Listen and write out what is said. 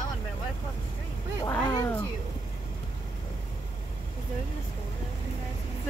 That would have been right across the street. Wait, why didn't you? Is there even a school there when you guys?